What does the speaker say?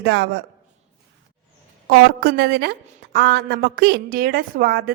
ഓർക്കുന്നതിന് നമുക്ക് ഇന്ത്യയുടെ.